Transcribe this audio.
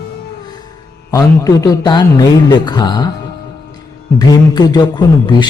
অন্তত তা নেই লেখা। ভীমকে যখন বিষ।